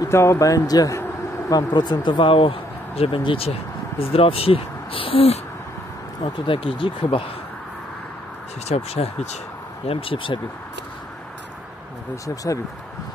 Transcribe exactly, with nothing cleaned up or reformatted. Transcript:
I to będzie wam procentowało, że będziecie zdrowsi. O, tutaj jakiś dzik chyba się chciał przebić. Nie wiem, czy się przebił. Może się przebił.